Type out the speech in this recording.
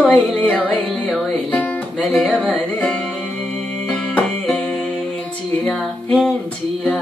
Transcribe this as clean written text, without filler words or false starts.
ويلي يا ويلي يا ويلي مالي يا مالي انتيا انتيا.